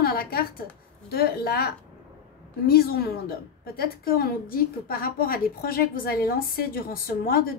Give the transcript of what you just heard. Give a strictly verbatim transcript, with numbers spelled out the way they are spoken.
On a la carte de la mise au monde. Peut-être qu'on nous dit que par rapport à des projets que vous allez lancer durant ce mois de